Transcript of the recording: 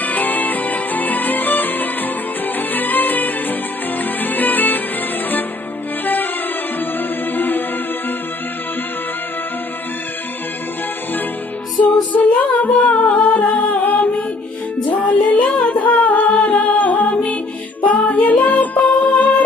सोसला वारा मी, झालेला धारा मी, पायला.